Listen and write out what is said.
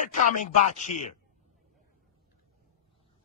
Coming back here.